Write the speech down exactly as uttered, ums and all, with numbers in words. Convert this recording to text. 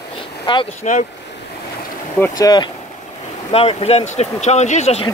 Out the snow, but uh, now it presents different challenges, as you can